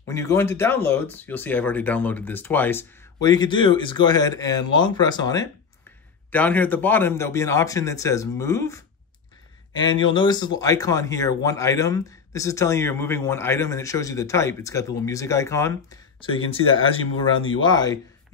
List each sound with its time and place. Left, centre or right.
0.1 s speech: centre